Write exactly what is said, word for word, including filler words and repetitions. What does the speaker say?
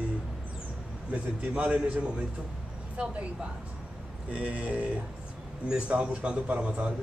Me sentí mal en ese momento. He felt very bad. Eh, me estaban buscando para matarme.